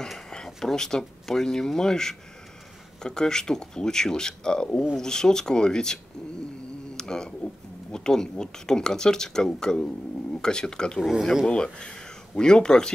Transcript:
Просто понимаешь, какая штука получилась. А у Высоцкого ведь вот он вот в том концерте, кассета которая у меня была, у него практически.